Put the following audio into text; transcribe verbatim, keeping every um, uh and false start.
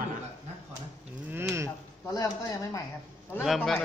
นะขอนะ อืม ครับตัวเริ่มก็ยังไม่ใหม่ครับตัวเริ่ม เริ่มก็ ตัวใหม่